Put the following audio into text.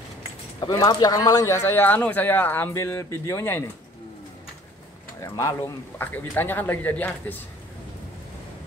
Tapi maaf ya Kang Malang ya, saya ambil videonya ini. Ya malum, Witanya kan lagi jadi artis.